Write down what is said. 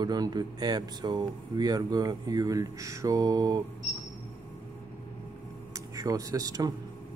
Down to app. So we are going, you will show system.